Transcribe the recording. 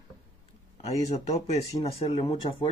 Ahí hizo tope sin hacerle mucha fuerza.